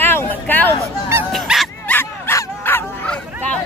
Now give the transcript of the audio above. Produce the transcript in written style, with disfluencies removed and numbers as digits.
Calma, calma. Calma.